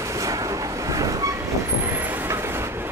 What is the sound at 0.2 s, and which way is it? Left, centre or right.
Vehicle, right.